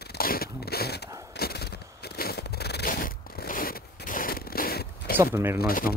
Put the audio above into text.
What was that? Something made a noise down